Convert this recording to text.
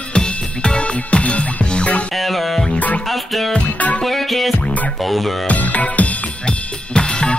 Ever after work is over.